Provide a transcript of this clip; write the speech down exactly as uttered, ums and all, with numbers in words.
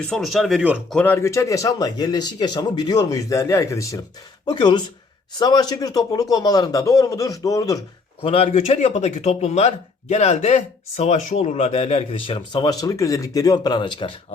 Sonuçlar veriyor. Konar göçer yaşamla yerleşik yaşamı biliyor muyuz değerli arkadaşlarım? Bakıyoruz. Savaşçı bir topluluk olmalarında doğru mudur? Doğrudur. Konar göçer yapıdaki toplumlar genelde savaşçı olurlar değerli arkadaşlarım. Savaşçılık özellikleri ön plana çıkar.